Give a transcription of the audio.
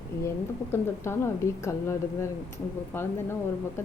எந்த பக்கம் தொட்டாலும் அப்படியே கல்லாட்டம் தான் இருக்கும். இப்போ குழந்தைன்னா ஒரு பக்கம்.